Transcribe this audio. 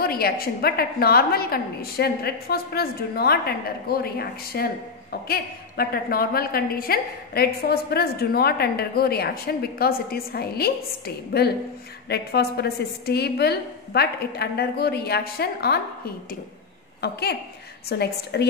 Reaction, but at normal condition red phosphorus do not undergo reaction. Okay, but at normal condition red phosphorus do not undergo reaction because it is highly stable. Red phosphorus is stable, but it undergo reaction on heating. Okay, so next.